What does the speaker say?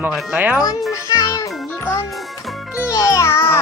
넘어갈까요? 이건 하얀, 이건 토끼예요.